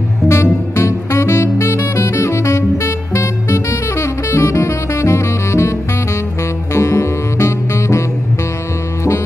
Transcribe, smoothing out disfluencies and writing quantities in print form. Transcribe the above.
(no speech)